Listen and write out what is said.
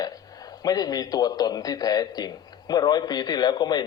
ไม่ได้มีตัวตนที่แท้จริง เมื่อ100 ปีที่แล้วก็ไม่